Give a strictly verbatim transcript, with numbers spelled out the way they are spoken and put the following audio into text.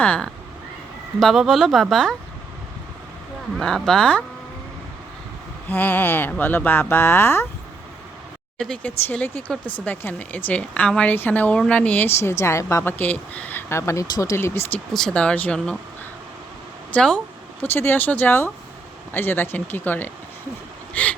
বাবা বলো, বাবা বাবা, হ্যাঁ বলো বাবা। এদিকে ছেলে কি করতেছে দেখেন, এই যে আমার এখানে ওড়না নিয়ে সে যায় বাবাকে মানে ঠোঁটে লিপস্টিক পুছে দেওয়ার জন্য। যাও পুছে দিয়ে আসো, যাও। এই যে দেখেন কি করে।